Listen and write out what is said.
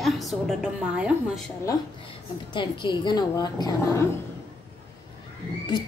Soo dhadhamaayo, maasha Allah. Cabitaankeygana waa kanaa.